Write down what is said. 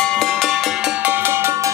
(no speech)